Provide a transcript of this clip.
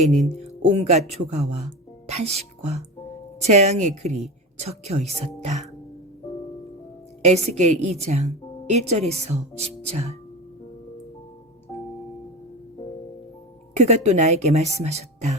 에는 온갖 조가와 탄식과 재앙의 글이 적혀 있었다. 에스겔 2장 1절에서 10절. 그가 또 나에게 말씀하셨다.